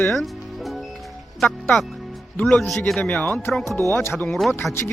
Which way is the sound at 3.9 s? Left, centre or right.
Left.